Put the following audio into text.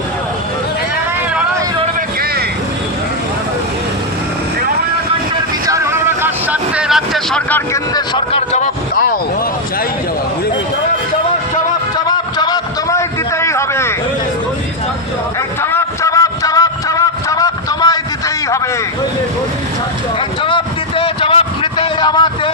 এই লড়াই লড়বে কে? এই অভয়াকাণ্ডের বিচার হলো না কার স্বার্থে? রাজ্যের সরকার, কেন্দ্রের সরকার, জবাব দাও। চাই জবাব। জবাব, জবাব, জবাব, জবাব, জবাব তোমায় দিতেই হবে। এই জবাব, জবাব, জবাব, জবাব, জবাব তোমায় দিতেই হবে। এই জবাব দিতে, জবাব নিতে আমাদের।